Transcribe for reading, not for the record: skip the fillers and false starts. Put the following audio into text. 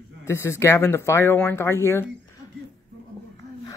This is Gavin the Fire One guy here.